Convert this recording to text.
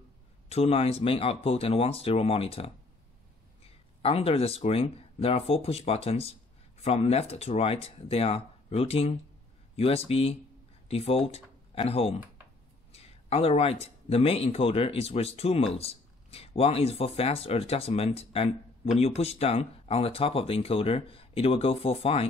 2 lines main output and 1 stereo monitor. Under the screen, there are 4 push buttons. From left to right, they are routing, USB, default, and home. On the right, the main encoder is with 2 modes. One is for fast adjustment, and when you push down on the top of the encoder, it will go for fine.